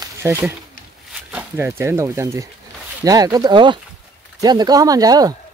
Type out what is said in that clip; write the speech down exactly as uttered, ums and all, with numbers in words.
Sai sai. Giờ chế đầu chân gì? Dạ có ờ, chế được có không anh giờ.